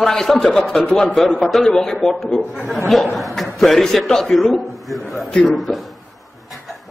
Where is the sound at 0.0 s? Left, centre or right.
Centre.